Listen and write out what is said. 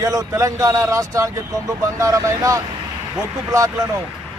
తెలంగాణ రాష్ట్రానికి కొంగు బంగారమైన బొగ్గు బ్లాక్లను